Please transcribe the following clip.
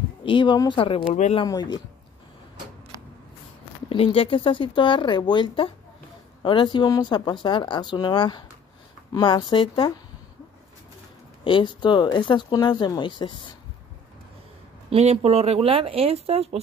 Y vamos a revolverla muy bien. Miren, ya que está así toda revuelta, ahora sí vamos a pasar a su nueva maceta. Estas cunas de Moisés. Miren, por lo regular estas pues